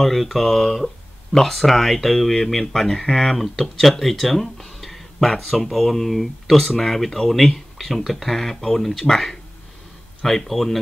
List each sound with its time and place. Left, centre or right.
0.0 s speech: centre